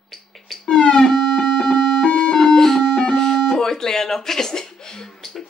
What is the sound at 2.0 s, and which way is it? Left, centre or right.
Music, left.